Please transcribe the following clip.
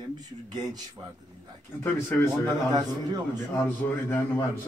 Bir sürü genç vardır illaki. Tabii seve seve Onlara ders veriyor musun? Arzu eden varsa.